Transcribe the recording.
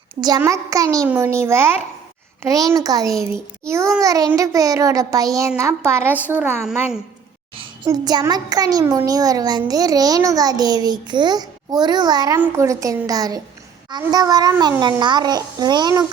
ஜமதக்னி முனிவர், ரேணுகாதேவி இவங்க ரெண்டு பேரோட பையன்தான் பரசுராமன். இந்த ஜமதக்னி முனிவர் வந்து ரேணுகாதேவிக்கு ஒரு வரம் கொடுத்திருந்தார். அந்த வரம் என்னன்னா, ரேணுகா.